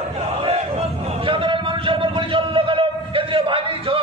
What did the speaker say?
সাধারণ মানুষের উপর গুলি চালালো কেন? কেন্দ্রীয় বাহিনী।